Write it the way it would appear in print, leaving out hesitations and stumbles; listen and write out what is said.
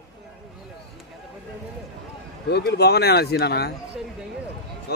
టోపీలు బాగున్నాయా సీనా?